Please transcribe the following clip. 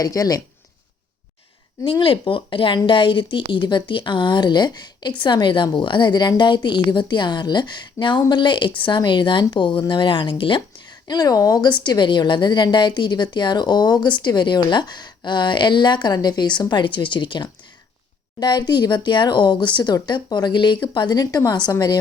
ആയിരിക്കും അല്ലേ? നിങ്ങളിപ്പോൾ 2026-ൽ എക്സാം എഴുതാൻ പോകുക. അതായത് 2026-ൽ നവംബറിലെ എക്സാം എഴുതാൻ പോകുന്നവരാണെങ്കിൽ നിങ്ങളൊരു ഓഗസ്റ്റ് വരെയുള്ള, അതായത് 2026 ഓഗസ്റ്റ് വരെയുള്ള എല്ലാ കറണ്ട് അഫയേഴ്സും പഠിച്ചു വെച്ചിരിക്കണം. 2026 ഓഗസ്റ്റ് തൊട്ട് പുറകിലേക്ക് 18 മാസം വരെ.